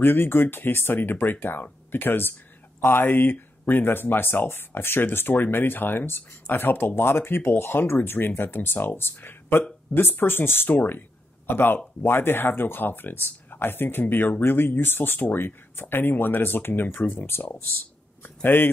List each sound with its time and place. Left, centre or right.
0.0 s speech: left